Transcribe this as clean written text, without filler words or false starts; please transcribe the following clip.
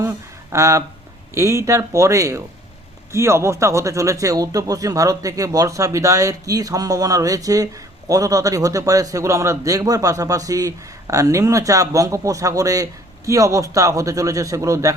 এইটার পরে কি অবস্থা হতে চলেছে, উত্তর পশ্চিম ভারত থেকে বর্ষা বিদায়ের কি সম্ভাবনা রয়েছে, কত তাড়াতাড়ি হতে পারে সেগুলো আমরা দেখব। পাশাপাশি নিম্নচাপ বঙ্গোপসাগরে কি অবস্থা হতে চলেছে সেগুলো।